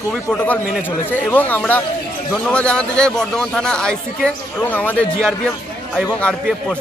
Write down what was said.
Covid protocol মেনে চলেছে। এবং আমরা ধন্যবাদ জানাতে চাই বর্ধমান থানা আইসিকে এবং আমাদের জিআরপিএফ এবং আরপিএফ।